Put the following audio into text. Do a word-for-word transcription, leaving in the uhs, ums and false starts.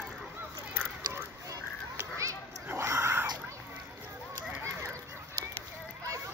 Wow.